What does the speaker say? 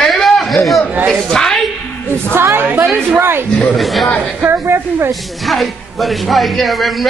Neighbor, it's tight. It's tight, but it's right. Per Reverend Russian. Tight, but it's right there, Reverend.